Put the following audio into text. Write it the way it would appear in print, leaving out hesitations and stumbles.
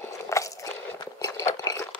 (no speech)